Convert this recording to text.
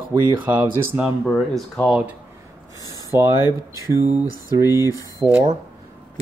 We have this number is called 5234.